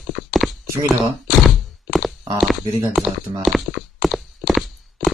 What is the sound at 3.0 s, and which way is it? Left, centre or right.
Speech, centre.